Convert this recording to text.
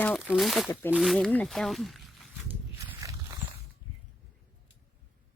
จ้า ตรงนั้นก็จะเป๋นเมรุนะเจ้า